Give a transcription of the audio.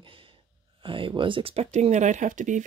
I was expecting that I'd have to be